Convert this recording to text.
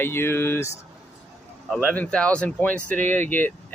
I used 11,000 points today to get